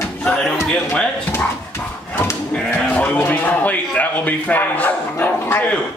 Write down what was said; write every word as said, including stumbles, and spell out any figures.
so they don't get wet. And we will be complete. That will be phase two.